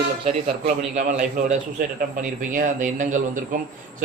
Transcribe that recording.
சரி, தற்கொலை பண்ணிக்கலாமா, லைஃப்பில் விட சூசைட் அட்டம் பண்ணியிருப்பீங்க, அந்த எண்ணங்கள் வந்திருக்கும். ஸோ.